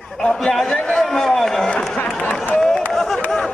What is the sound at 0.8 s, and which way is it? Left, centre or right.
Speech, centre.